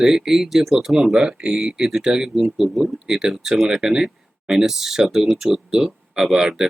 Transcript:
এই যে প্রথম আমরা এই দুটাকে গুণ করব, এটা হচ্ছে আমার এখানে মাইনাস 7 দুগুণ 14, আবার দেখো।